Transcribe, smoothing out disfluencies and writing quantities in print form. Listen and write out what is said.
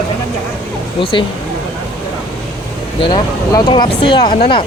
ดูสิ เดี๋ยวนะ เราต้องรับเสื้ออันนั้นอ่ะ